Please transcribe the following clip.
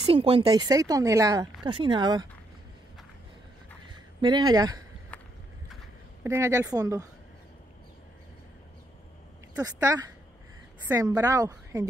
56 toneladas, casi nada. Miren allá. Miren allá al fondo. Esto está sembrado en